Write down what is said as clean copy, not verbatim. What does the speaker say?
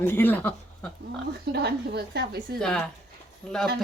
นี่แล้ว โอ้ ดอนที่เบิกทรัพย์ไปซื้อ จ้า แล้ว